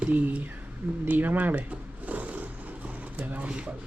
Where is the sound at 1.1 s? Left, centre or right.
Right.